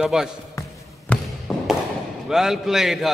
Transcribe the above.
Shabash. Well played.